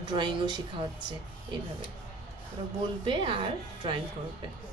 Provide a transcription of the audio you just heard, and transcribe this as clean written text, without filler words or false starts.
ড্রয়িংও শেখা হচ্ছে এইভাবে। ওরা বলবে আর ড্রয়িং করবে।